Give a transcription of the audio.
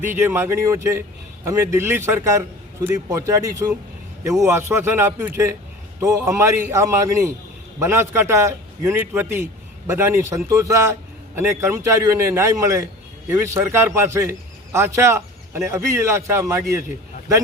બધી જે માગણીઓ છે અમે દિલ્હી સરકાર સુધી પહોંચાડીશું એવું આશ્વાસન આપ્યું છે. તો અમારી આ માગણી બનાસકાંઠા યુનિટ વતી બધાની સંતોષાય અને કર્મચારીઓને ન્યાય મળે એવી સરકાર પાસે આશા અને અભિલાષા માગીએ છીએ. ધન્યવાદ.